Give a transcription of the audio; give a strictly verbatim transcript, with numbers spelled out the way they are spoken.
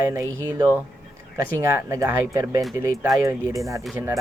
Nahihilo kasi nga nag-hyperventilate tayo, hindi rin natin siya.